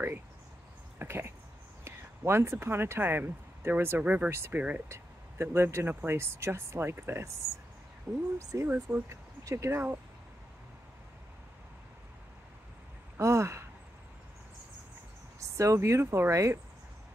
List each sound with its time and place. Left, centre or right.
0.9 s speech: right
4.3 s speech: right
4.6 s speech: centre
4.8 s speech: right
8.1 s speech: centre
8.4 s speech: right
8.7 s speech: centre
9.1 s speech: right
13.2 s speech: right
15.5 s speech: right